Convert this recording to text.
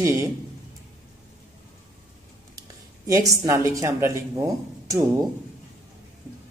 X না লিখে আমরা লিখব 2।